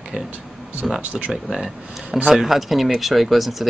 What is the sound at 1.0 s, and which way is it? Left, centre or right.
Speech, right.